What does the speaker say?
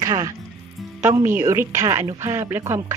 ค่ะ ต้องมีฤทธานุภาพและความ